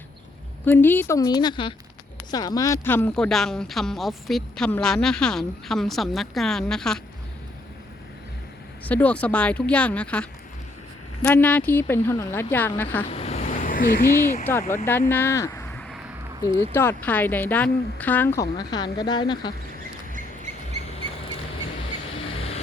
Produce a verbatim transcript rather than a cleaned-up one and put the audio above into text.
พื้นที่ตรงนี้นะคะ สามารถทำโกดังทำออฟฟิศทำร้านอาหารทำสำนักงานนะคะ สะดวกสบายทุกอย่างนะคะ ด้านหน้าที่เป็นถนนลาดยางนะคะ มีที่จอดรถด้านหน้า หรือจอดภายในด้านข้างของอาคารก็ได้นะคะ